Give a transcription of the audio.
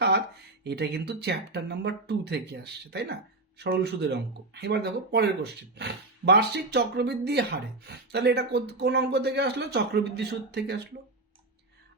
এটা কিন্তু chapter number 2 থেকে আসছে, তাই না? সরল সুদের অঙ্ক। এবার দেখো পরের কোশ্চেন, বার্ষিক চক্রবৃদ্ধি হারে, তাহলে এটা কোন অঙ্ক থেকে আসলো? চক্রবৃদ্ধি সুদ থেকে আসলো।